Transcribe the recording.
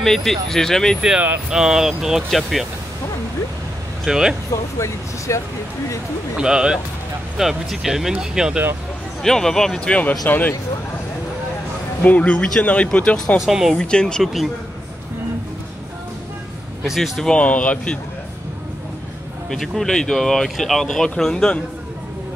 J'ai jamais été à un Hard Rock Café, hein. Moi non plus. C'est vrai? Genre, je vois les t-shirts, les pulls et tout, mais. Bah ouais. Putain, la boutique, elle est magnifique à l'intérieur. Viens, on va voir vite fait, on va jeter un œil. Bon, le week-end Harry Potter se transforme en week-end shopping. Mais c'est juste voir un rapide. Mais du coup, là, il doit avoir écrit Hard Rock London.